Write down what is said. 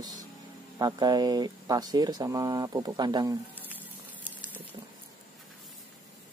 Pakai pasir sama pupuk kandang gitu.